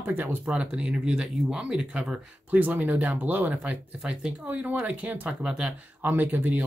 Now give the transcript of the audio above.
That was brought up in the interview that you want me to cover, please let me know down below. And if I think, oh, you know what, I can talk about that, I'll make a video.